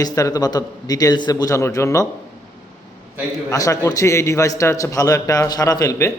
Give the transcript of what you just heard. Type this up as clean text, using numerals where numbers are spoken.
বিস্তারিত বা ডিটেলসে বোঝানোর জন্য। Thank you. আশা করছি এই ডিভাইসটা হচ্ছে ভালো একটা সাড়া ফেলবে।